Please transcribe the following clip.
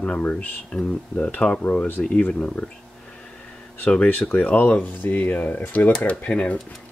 Numbers, and the top row is the even numbers. So basically all of the, if we look at our pinout,